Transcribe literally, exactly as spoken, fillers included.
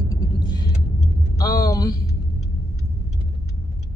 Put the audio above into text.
Um.